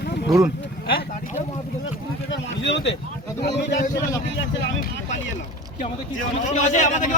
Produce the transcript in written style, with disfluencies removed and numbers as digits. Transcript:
ঘুরুন। নিজেদের মধ্যে কি আমাদের কি?